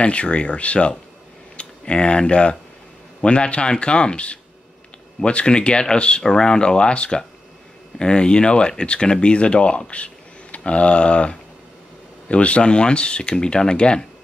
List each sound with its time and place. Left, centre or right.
0.0 s speech: left